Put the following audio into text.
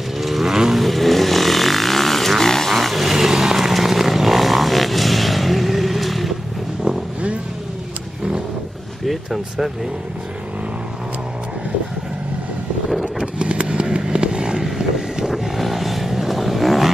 Петь, танцевать.